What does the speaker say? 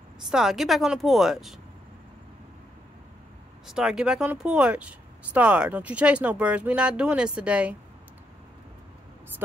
Star, get back on the porch. Star, get back on the porch. Star, don't you chase no birds. We not doing this today.